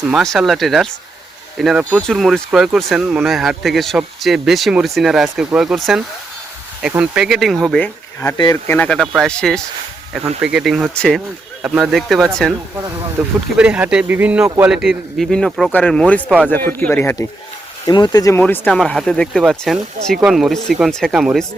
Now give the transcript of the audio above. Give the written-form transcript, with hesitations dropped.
মাশাআল্লাহ ট্রেডার্স। এনারা প্রচুর মরিচ ক্রয় করছেন, মনে হয় হাট থেকে সবচেয়ে বেশি মরিচ এনারা আজকে ক্রয় করছেন। এখন প্যাকেটিং হবে, হাটের কেনাকাটা প্রায় শেষ, এখন প্যাকেটিং হচ্ছে, আপনারা দেখতে পাচ্ছেন। তো ফুটকিবাড়ি হাটে বিভিন্ন কোয়ালিটির বিভিন্ন প্রকারের মরিচ পাওয়া যায় ফুটকিবাড়ি হাটে। এই মুহূর্তে যে মরিচটা আমার হাতে দেখতে পাচ্ছেন, চিকন মরিচ, চিকন ছেঁকা মরিচ।